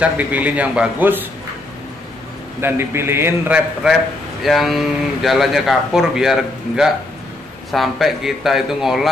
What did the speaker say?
Dipilihin yang bagus dan dipilihin rep-rep yang jalannya kapur biar nggak sampai kita itu ngolah.